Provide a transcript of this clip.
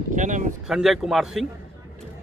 क्या नाम है? संजय कुमार सिंह।